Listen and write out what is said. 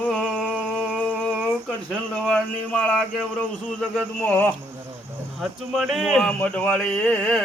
કરશન લવારની માળા કે વ્રવસુ જગતમાં. હાચું માડી. આ મઢવાળી.